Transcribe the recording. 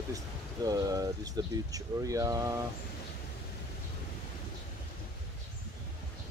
This is the beach area.